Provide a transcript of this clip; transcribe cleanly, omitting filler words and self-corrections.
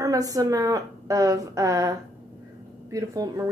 Enormous amount of beautiful